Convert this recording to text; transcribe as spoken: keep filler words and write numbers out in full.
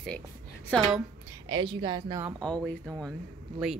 Six. So, as you guys know, I'm always doing late.